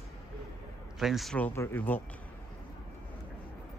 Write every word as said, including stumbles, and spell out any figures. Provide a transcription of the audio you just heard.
Range Rover Evoque.